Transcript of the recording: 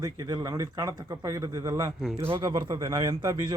ಅದಕ್ಕೆ ಇದೆಲ್ಲ ನೋಡಿ, ಇದು ಕಾಣುತ್ತೆ ಕಪ್ಪಾಗಿರೋದು ಇದೆಲ್ಲ, ಇದು ಹೋಗ ಬರ್ತದೆ. ನಾವ್ ಎಂತ ಬೀಜ.